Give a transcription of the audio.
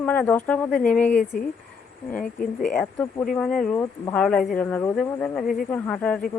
মানে 10টার মধ্যে নেমে গেছি, কিন্তু এত পরিমাণে রোদ, ভালো লাগছিল না। রোদের মধ্যে না বেশিক্ষণ হাঁটাহাঁটি।